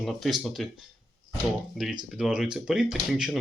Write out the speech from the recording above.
Натиснути, то дивіться, підважується вперед. Таким чином.